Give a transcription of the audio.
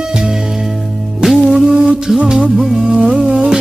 Unutamam.